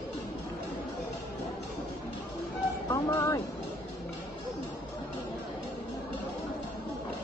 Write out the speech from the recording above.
甘い。